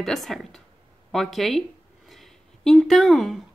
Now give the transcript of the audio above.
Dar certo, ok? Então,